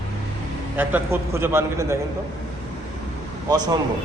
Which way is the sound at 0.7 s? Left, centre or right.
Centre.